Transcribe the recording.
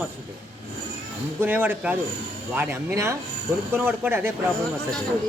వస్తుంది. అమ్ముకునేవాడికి కాదు, వాడి అమ్మినా కొనుక్కునేవాడు కూడా అదే ప్రాబ్లం వస్తుంది.